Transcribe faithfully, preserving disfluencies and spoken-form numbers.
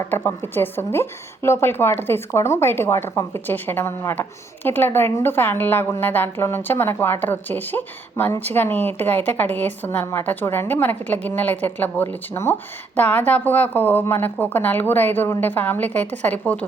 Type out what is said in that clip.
Water పంపించేస్తుంది. లోపలికి water తీసుకోవడము, బయటికి వాటర్ పంపించేసేయడం అనమాట. ఇట్లా రెండు ఫ్యాన్లాగా ఉన్న దాంట్లో నుంచే మనకు వాటర్ వచ్చేసి మంచిగా నీట్గా అయితే కడిగేస్తుంది అనమాట. చూడండి, మనకి ఇట్లా గిన్నెలు అయితే ఎట్లా బోర్లు ఇచ్చినామో దాదాపుగా ఒక మనకు ఒక నలుగురు ఐదుగురు ఉండే ఫ్యామిలీకి అయితే సరిపోతుంది.